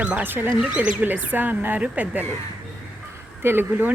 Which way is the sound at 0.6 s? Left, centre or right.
Centre.